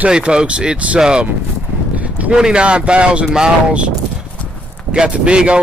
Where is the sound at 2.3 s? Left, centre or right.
Centre.